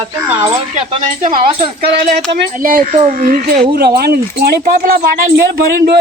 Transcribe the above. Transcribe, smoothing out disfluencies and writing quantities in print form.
માવા કહેતો નહીં છે, માવા સંસ્કાર આલ્યા તમે. એટલે એ તો એ રીતે એવું રવાનું. પાણી પા પેલા પાડા મેલ ભરીને ડોલ.